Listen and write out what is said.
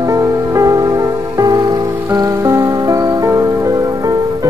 (no speech)